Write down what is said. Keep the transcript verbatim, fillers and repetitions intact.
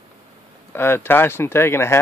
Uh, Tyson taking a half.